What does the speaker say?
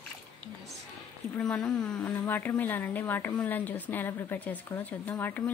ఇప్పుడు మనం మన వాటర్ మిలాన్ అండి, వాటర్ మిలాన్ జ్యూస్ని ఎలా ప్రిపేర్ చేసుకోవాలో చూద్దాం. వాటర్.